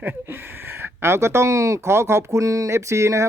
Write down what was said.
เอาก็ต้องขอขอบคุณ FC นะครับ